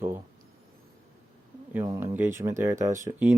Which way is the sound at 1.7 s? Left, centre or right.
Centre.